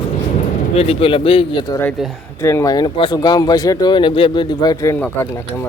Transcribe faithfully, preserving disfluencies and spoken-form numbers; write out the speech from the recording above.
બે દી પહેલાં બેસી ગયો તો રાતે ટ્રેનમાં, એને પાછું ગામ ભાઈ સેટો હોય ને, બે બે દી ભાઈ ટ્રેનમાં કાઢી નાખે અમારે.